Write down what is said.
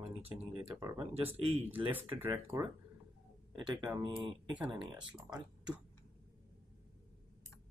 নিচে নিয়ে যেতে পারবেন। জাস্ট এই লেফটে ড্র্যাগ করে এটাকে আমি এখানে নিয়ে আসলাম আর একটু।